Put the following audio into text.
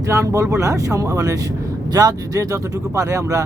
ত্রাণ বলবো না, মানে যা যে যতটুকু পারে আমরা।